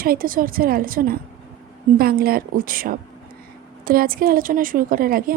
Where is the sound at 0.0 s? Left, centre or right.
Right.